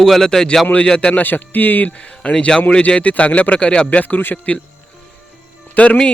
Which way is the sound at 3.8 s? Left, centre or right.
Left.